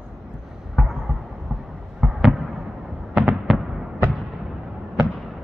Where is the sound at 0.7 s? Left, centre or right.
Centre.